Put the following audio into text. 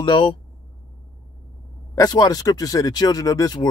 No. That's why the scripture said the children of this world.